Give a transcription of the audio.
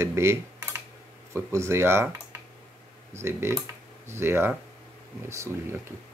ZB, foi pro ZA, ZB, ZA, meio sujinho aqui.